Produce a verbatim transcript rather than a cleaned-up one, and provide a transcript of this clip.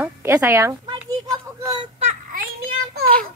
Ya sayang. Maji kamu ke Pak ini aku.